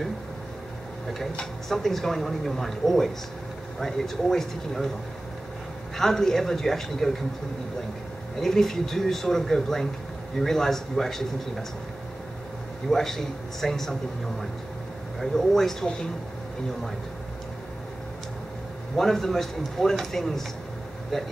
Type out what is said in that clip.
Okay? Something's going on in your mind, always. Right? It's always ticking over. Hardly ever do you actually go completely blank. And even if you do sort of go blank, you realize you were actually thinking about something. You were actually saying something in your mind. Right? You're always talking in your mind. One of the most important things that